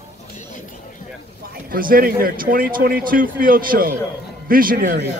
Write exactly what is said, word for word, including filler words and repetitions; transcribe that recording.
Presenting their twenty twenty-two field show, Visionary.